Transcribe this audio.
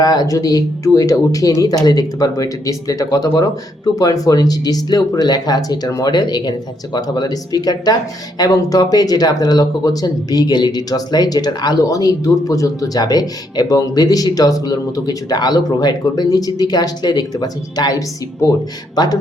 যদি একটু এটা উঠিয়ে নিই তাহলে দেখতে পারবো এটা ডিসপ্লেটা কত বড়, 2.4 ইঞ্চি ডিসপ্লে। উপরে লেখা আছে এটার মডেল, এখানে থাকছে কথা বলার স্পিকারটা এবং টপে যেটা আপনারা লক্ষ্য করছেন big LED torch light, যেটার আলো অনেক দূর পর্যন্ত যাবে এবং বিদেশি টর্চগুলোর মতো কিছুটা আলো প্রোভাইড করবে। নিচের দিকে আসলে দেখতে পাচ্ছেন type C port button.